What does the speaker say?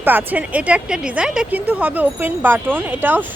পাচ্ছেন এটা একটা ডিজাইন, এটা কিন্তু হবে ওপেন বাটন, এটাও।